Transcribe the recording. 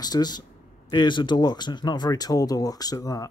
Masters is a deluxe, and it's not a very tall deluxe at that.